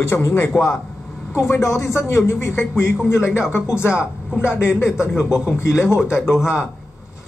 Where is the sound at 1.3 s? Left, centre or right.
Left.